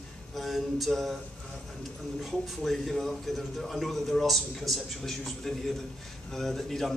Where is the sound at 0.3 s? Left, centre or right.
Centre.